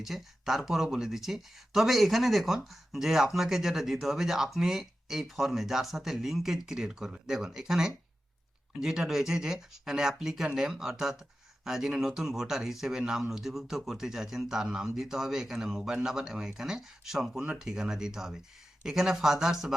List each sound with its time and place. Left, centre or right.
0.0 s speech: centre
17.4 s speech: centre